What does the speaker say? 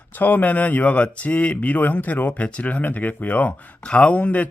처음에는 이와 같이 미로 형태로 배치를 하면 되겠고요. 가운데